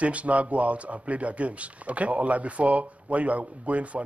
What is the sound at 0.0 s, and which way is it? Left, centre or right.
Speech, right.